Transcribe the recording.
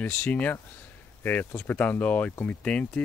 Lessinia e sto aspettando i committenti.